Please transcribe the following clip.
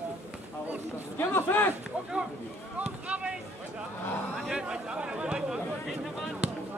Geh mal fest!